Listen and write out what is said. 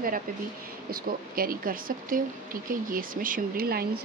वगैरह पे भी इसको कैरी कर सकते हो, ठीक है। ये इसमें शिमरी लाइंस।